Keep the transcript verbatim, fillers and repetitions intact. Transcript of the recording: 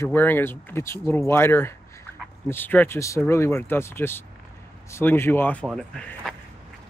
You're wearing it, it gets a little wider and it stretches. So really what it does, it just slings you off on it.